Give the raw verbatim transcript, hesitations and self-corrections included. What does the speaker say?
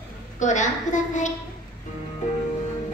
ご覧ください。